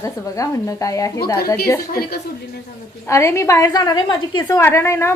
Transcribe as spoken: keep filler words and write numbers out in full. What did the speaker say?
असं बघा म्हणणं काय आहे दादा जस्ट. खाली का सोडली नाही सांगत? अरे, मी बाहेर जाणार आहे, माझी केस वाऱ्या नाही ना.